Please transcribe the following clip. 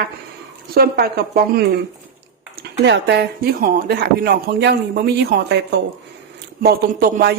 ส่วนปลากระป๋องนี่ แล้วแต่ยี่ห้อเด้อค่ะพี่น้อง ของเย้านี่บ่มียี่ห้อตายโต บอกตรงๆ ว่า